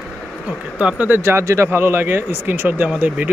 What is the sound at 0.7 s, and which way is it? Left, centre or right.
Speech, centre.